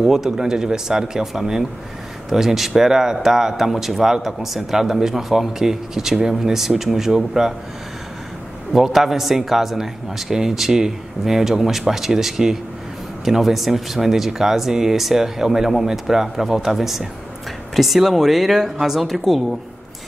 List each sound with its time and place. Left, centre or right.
0.0 s speech: centre
8.7 s speech: centre